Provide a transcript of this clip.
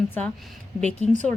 चमचा बेकिंग सोडा.